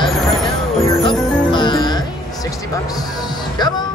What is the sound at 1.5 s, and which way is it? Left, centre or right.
Music, centre.